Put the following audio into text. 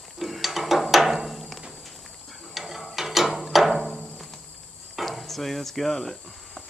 I'd say that's got it.